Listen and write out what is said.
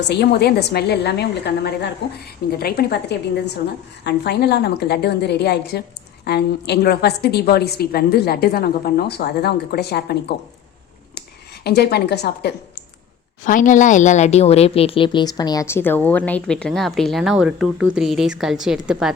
செய்யும் போதே அந்த ஸ்மெல் எல்லாமே உங்களுக்கு அந்த மாதிரி தான் இருக்கும். நீங்கள் ட்ரை பண்ணி பார்த்துட்டு எப்படி இருந்ததுன்னு சொல்லுங்கள். அண்ட் ஃபைனலாக நமக்கு லட்டு வந்து ரெடி ஆயிடுச்சு. அண்ட் எங்களோட ஃபஸ்ட்டு தீபாவளி ஸ்வீட் வந்து லட்டு தான் நாங்கள் பண்ணோம். ஸோ அதை தான் உங்கள் கூட ஷேர் பண்ணிக்கோம். என்ஜாய் பண்ணுங்க சாப்பிட்டு. ஃபைனலாக எல்லா லட்டையும் ஒரே பிளேட்லேயே ப்ளேஸ் பண்ணியாச்சு. இதை ஓவர் நைட் விட்டுருங்க. அப்படி இல்லைன்னா ஒரு 2 to 3 days கழித்து எடுத்து.